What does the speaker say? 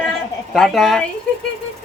Tata.